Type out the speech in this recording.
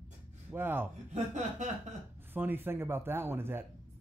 Wow. Funny thing about that one is that